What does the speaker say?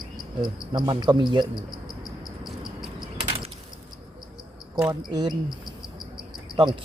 น้ำมันก็มีเยอะอยู่ ก่อนอื่น ต้อง